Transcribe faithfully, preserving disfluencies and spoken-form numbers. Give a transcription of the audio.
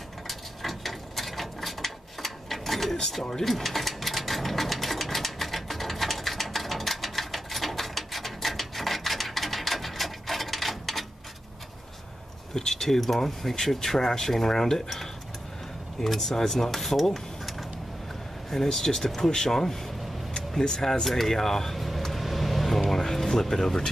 Get it started. Put your tube on, make sure the trash ain't around it. The inside's not full. And it's just a push on. This has a, uh, I don't wanna flip it over too